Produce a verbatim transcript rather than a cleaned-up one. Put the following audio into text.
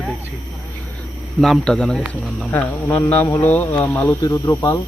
দেখছি। নামটা জানা গেছে ওনার নাম? হ্যাঁ, ওনার নাম হলো আহ, মালতী রুদ্রপাল।